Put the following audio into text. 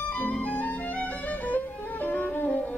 (no speech)